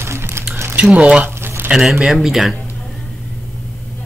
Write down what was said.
Two more, and then we'll be done.